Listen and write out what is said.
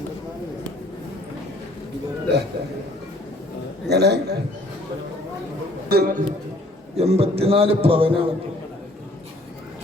ഇങ്ങനെ 84 പവനാണ്.